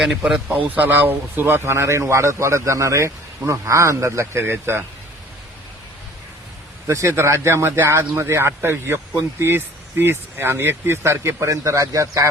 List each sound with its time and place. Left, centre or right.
0.3 s speech: centre
6.8 s speech: right